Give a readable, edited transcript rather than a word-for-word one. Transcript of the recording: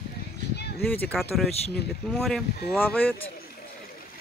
Люди, которые очень любят море, плавают.